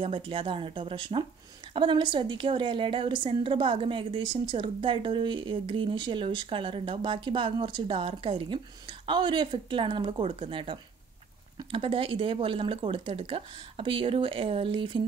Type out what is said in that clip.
പറ്റില്ല, അതാണ് കേട്ടോ പ്രശ്നം. അപ്പോൾ നമ്മൾ ശ്രദ്ധിക്കുക, ഒരു ഇലയുടെ ഒരു സെൻറ്റർ ഭാഗം ഏകദേശം ചെറുതായിട്ടൊരു greenish yellowish colour ഉണ്ടാവും, ബാക്കി ഭാഗം കുറച്ച് ഡാർക്കായിരിക്കും. ആ ഒരു എഫക്റ്റിലാണ് നമ്മൾ കൊടുക്കുന്നത് കേട്ടോ. അപ്പോൾ ഇതേപോലെ നമ്മൾ കൊടുത്തെടുക്കുക. അപ്പോൾ ഈ ഒരു ലീഫിന്റെ